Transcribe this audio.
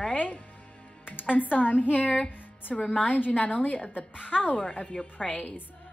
Right? And so I'm here to remind you not only of the power of your praise,